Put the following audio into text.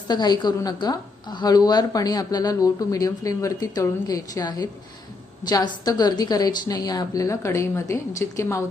घाई करू नका, हळूवारपणे आपल्याला low to medium फ्लेमवरती तळून घ्यायचे आहेत. जास्त गर्दी करायची नाही आहे आपल्याला कढईमध्ये. जितके मावतील.